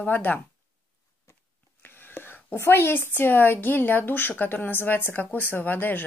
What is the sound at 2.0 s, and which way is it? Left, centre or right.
A woman's voice, left.